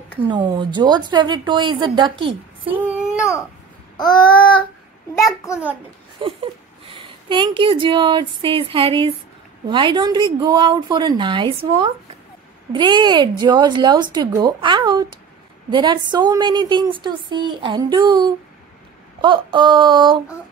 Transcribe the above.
No, George's favorite toy is a ducky. See? No. Duck. Thank you, George, says Harris. Why don't we go out for a nice walk? Great, George loves to go out. There are so many things to see and do. Uh-oh.